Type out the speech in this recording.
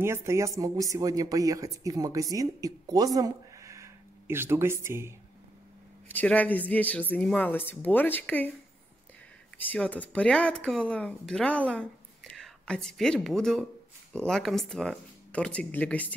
Наконец-то я смогу сегодня поехать и в магазин, и к козам, и жду гостей. Вчера весь вечер занималась уборочкой. Все тут порядковала, убирала. А теперь буду лакомство, тортик для гостей.